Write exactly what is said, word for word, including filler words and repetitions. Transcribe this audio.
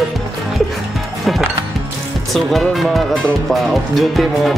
So karon mga katropa, off duty mo.